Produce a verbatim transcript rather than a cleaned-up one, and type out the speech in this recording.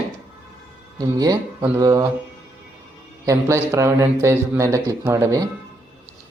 ನಿಮಗೆ ಒಂದು employees provident page ಮೇಲೆ ಕ್ಲಿಕ್ ಮಾಡಿ.